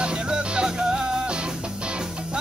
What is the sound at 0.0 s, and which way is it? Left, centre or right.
Music, right.